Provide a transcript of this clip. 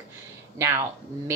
Now,